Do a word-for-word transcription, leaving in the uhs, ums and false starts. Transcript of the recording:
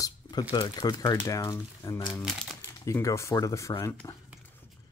Put the code card down, and then you can go four to the front.